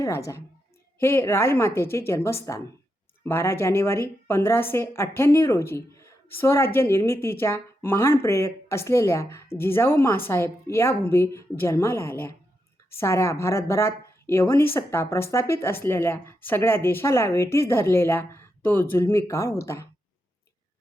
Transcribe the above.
राजा हे राजमातेचे जन्मस्थान. 12 जानेवारी 1598 रोजी स्वराज्य निर्मितीच्या महान प्रेरक असलेल्या जिजाऊ माँसाहेब या भूमी जन्माला आल्या. साऱ्या भारतभरात यवनी सत्ता प्रस्थापित असलेल्या, सगळ्या देशाला वेठीस धरलेला तो जुलमी काळ होता.